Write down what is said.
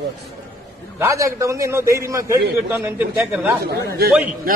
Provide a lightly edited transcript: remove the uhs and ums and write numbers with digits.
ராஜா கிட்ட வந்து இன்னும் தைரியமா கேள்வி கேட்டோம் நினைச்சு கேட்கறதா? போய்.